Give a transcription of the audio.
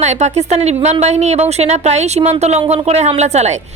পাকিস্তানের বিমান বাহিনী এবং সেনা প্রায়ই সীমান্ত লঙ্ঘন করে হামলা চালায়।